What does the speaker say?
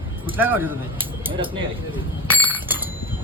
कुठल्या गावचे तुम्ही? रत्नागिरी.